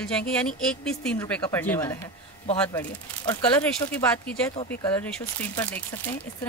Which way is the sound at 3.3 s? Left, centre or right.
Centre.